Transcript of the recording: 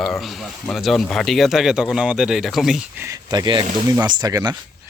মানে যখন ভাটিকা থাকে তখন আমাদের এরকমই থাকে, একদমই মাছ থাকে না।